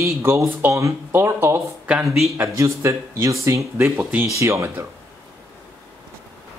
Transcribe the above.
goes on or off can be adjusted using the potentiometer.